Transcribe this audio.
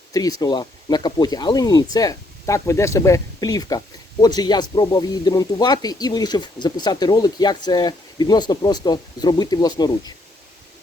Тріснула на капоті. Але ні, це так веде себе плівка. Отже, я спробував її демонтувати і вирішив записати ролик, як це відносно просто зробити власноруч.